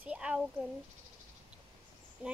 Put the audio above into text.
Wie Augen.